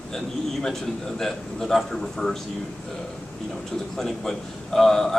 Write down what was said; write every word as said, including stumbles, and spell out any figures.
And you you mentioned that the doctor refers you, uh, you know, to the clinic, but uh,